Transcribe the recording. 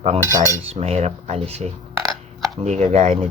Pang tiles, mahirap alisin. Hindi kagaya nito.